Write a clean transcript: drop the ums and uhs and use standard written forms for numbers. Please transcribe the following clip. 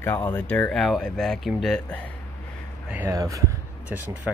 Got all the dirt out, I vacuumed it. I have disinfectant.